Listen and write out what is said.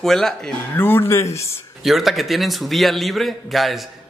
Escuela el lunes. Y ahorita que tienen su día libre, guys,